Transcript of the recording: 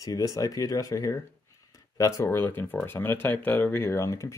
See this IP address right here? That's what we're looking for. So I'm going to type that over here on the computer.